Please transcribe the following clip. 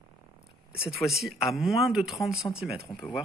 Cette fois-ci à moins de 30 cm. On peut voir.